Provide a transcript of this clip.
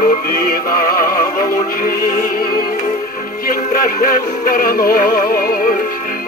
Рубиново лучи, день прошел, скоро ночь.